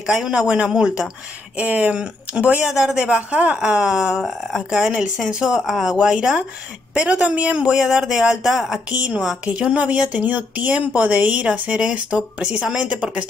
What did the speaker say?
Cae una buena multa. Voy a dar de baja acá en el censo a Guaira, pero también voy a dar de alta a Quinoa, que yo no había tenido tiempo de ir a hacer esto, precisamente porque